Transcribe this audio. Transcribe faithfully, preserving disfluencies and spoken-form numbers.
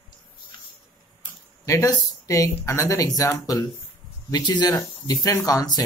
Let us take another example which is a different concept.